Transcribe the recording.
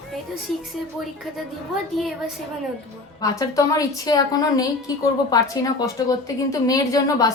এই তো 6-এর পরীক্ষাটা দিব, দিয়ে এবার 7 উঠবো। বাঁচার তো আমার ইচ্ছে এখনো নেই, কি করব পারছি না কষ্ট করতে, কিন্তু মেয়ের জন্য।